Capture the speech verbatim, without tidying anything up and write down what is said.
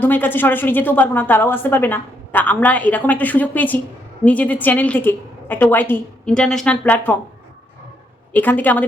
মাধ্যমের কাছে সরাসরি যেতেও পারবো না, তারাও আসতে পারবে না। তা আমরা এরকম একটা সুযোগ পেয়েছি নিজেদের চ্যানেল থেকে, একটা ওয়াইটি ইন্টারন্যাশনাল প্ল্যাটফর্ম, এখান থেকে আমাদের।